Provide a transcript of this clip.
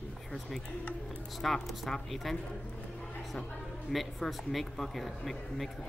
First make... Stop, stop, Ethan. Stop. First make bucket. Make the